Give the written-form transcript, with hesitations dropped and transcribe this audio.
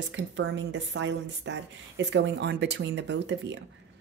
Confirming the silence that is going on between the both of you.